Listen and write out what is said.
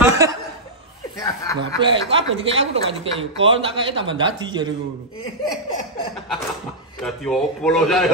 Gaplek, kabeh dikek aku tok gak dikek. Kon tak kei tambah dadi jare ngono. Dadi opo lho saya.